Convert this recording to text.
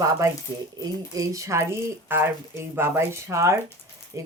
বাবাইকে এই এই শাড়ি আর এই বাবাই শার্ট।